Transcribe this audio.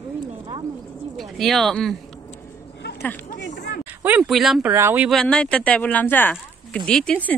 Yo. Tha. Wi npui lam para, wibo nai tatai bo lam sa. Kadi tinsin.